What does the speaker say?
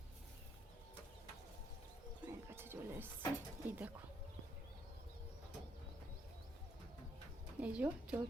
মায়ের কাছে চলে এসেছি। এই দেখো, এই যে।